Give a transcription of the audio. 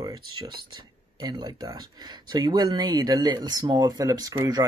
It's just in like that. So you will need a little small Phillips screwdriver.